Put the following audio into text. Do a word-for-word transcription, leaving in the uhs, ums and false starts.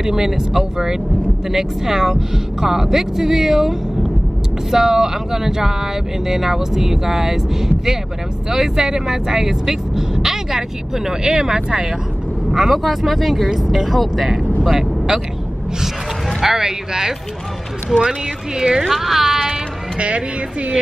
Minutes over the next town called Victorville. So I'm gonna drive and then I will see you guys there. But I'm so excited my tire is fixed. I ain't gotta keep putting no air in my tire. I'm gonna cross my fingers and hope that, but okay. All right, you guys. Twenty is here. Hi. Addie is here.